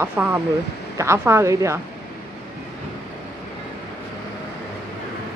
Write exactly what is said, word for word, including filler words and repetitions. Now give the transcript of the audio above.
花咁嘅，假花嘅呢啲啊。